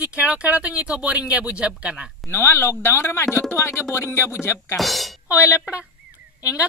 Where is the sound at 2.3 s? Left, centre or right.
Left.